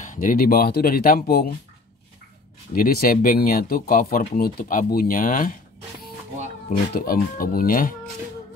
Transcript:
Jadi di bawah tuh udah ditampung. Jadi sebengnya tuh cover penutup abunya.